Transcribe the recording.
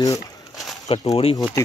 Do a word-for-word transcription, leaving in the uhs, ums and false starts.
कटोरी होती।